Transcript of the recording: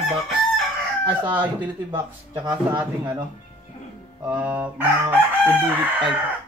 Box, ay sa utility box, tsaka sa ating mga conduit pipe.